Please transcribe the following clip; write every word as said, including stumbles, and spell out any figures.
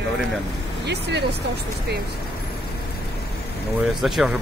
Одновременно. Есть уверенность в том, что успеем? Ну и зачем же?